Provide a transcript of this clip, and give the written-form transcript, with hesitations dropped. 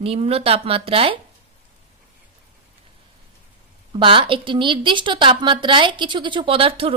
নিম্ন তাপমাত্রায় বা একটি নির্দিষ্ট তাপমাত্রায় কিছু কিছু পদার্থ।